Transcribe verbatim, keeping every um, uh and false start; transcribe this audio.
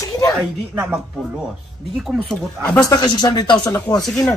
Ay, di na magpulos. Di ko musugot. Ah, basta kay six hundred thousand nakuha. Sige na.